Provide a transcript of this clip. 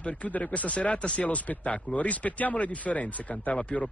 Per chiudere questa serata sia lo spettacolo. Rispettiamo le differenze, cantava Piero.